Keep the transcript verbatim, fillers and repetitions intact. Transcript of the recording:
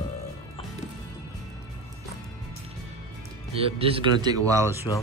Yep, this is gonna take a while as well.